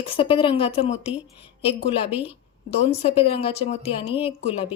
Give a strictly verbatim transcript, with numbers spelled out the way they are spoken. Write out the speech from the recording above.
एक सफेद रंगाचा मोती, एक गुलाबी, दोन सफेद रंगाचे मोती आणि एक गुलाबी.